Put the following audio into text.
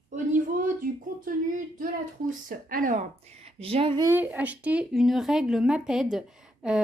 Au niveau du contenu de la trousse, alors j'avais acheté une règle Maped.